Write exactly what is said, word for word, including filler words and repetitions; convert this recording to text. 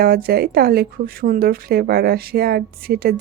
যায় তাহলে খুব সুন্দর ফ্লেভার আসে। আর সেটা।